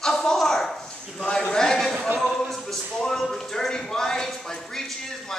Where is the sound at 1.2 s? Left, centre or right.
Centre.